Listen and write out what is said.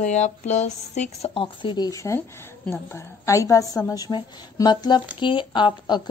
गया +6 oxidation number. आई बात समझ में? मतलब कि आप अगर